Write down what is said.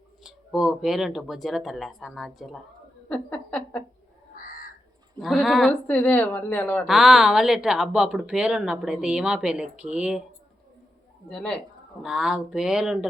ఓ పేరుంటే బొజ్జల తల్లేసా నా జల. ఇప్పుడు వస్తే ఇదే మళ్ళీ అలవాటు. మళ్ళీ ఎట్లా అబ్బా, అప్పుడు పేరున్నప్పుడైతే ఏమా పేలెక్కి జలే. నాకు పేలుంటే.